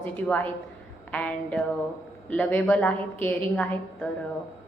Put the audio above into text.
Positive आहेत and lovable आहेत, caring आहेत. तर.